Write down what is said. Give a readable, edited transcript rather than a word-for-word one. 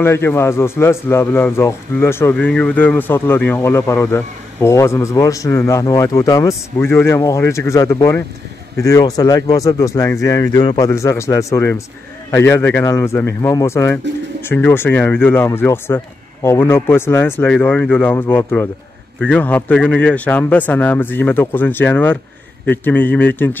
Alaykum aziz do'stlar, sizlar bilan Zohidullo Shou. Bugungi videomiz sotiladigan ola paroda bo'g'ozimiz bor. Shuni narxini aytib o'tamiz. Bu videoni ham oxirigacha kuzatib boring. Video yoqsa like bosib, do'stlaringizga ham videoni поделиться qilishlarini so'raymiz. Agarda kanalimizda mehmon bo'lsangiz, shunga o'xshagan videolarimiz yoqsa, obuna bo'lib qo'ysalaringiz, sizlarga doim videolarimiz borib turadi. Bugun hafta kuniga shanba, sanamiz 29-yanvar 2022.